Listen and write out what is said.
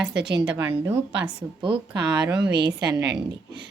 కాస్త చింతపండు, పసుపు, కారం వేసానండి.